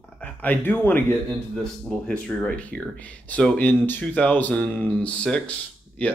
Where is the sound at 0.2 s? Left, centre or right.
Left.